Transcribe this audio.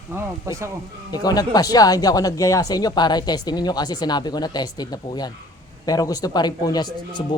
Oo, pas ako. Ikaw nagpasya, hindi ako nagyaya sa inyo para i-testing ninyo kasi sinabi ko na tested na po yan. Pero gusto pa rin po niya subukan.